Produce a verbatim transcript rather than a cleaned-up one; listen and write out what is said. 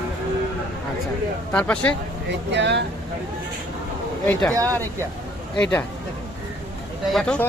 আচ্ছা, তার পাশে? এইটা। এইটা। আর এইটা। এইটা। কত? এটা একশো।